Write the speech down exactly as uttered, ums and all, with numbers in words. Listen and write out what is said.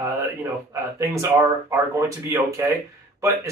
Uh, you know, uh, things are, are going to be okay. But